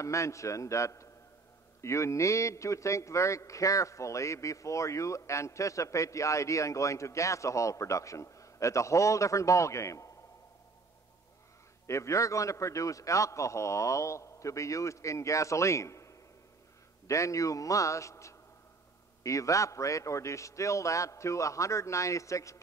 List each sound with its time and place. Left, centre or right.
0.0 s a man's voice: left
11.8 s a man's voice: left